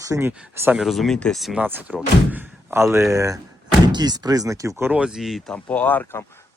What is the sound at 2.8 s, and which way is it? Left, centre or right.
Speech, right.